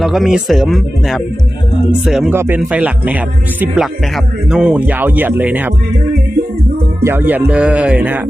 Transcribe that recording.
เราก็มีเสริมนะครับ เสริมก็เป็นไฟหลักนะครับ10หลักนะครับนู่นยาวเหยียดเลยนะครับ ยาวเหยียดเลยนะฮะ